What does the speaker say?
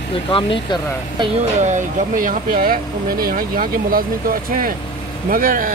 काम नहीं कर रहा है। जब मैं यहाँ पे आया तो मैंने यहाँ के मुलाजमीन तो अच्छे हैं, मगर।